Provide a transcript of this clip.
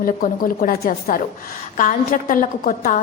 కొనుగోలు కూడా చేస్తారు. కాంట్రాక్టర్లకు కొత్త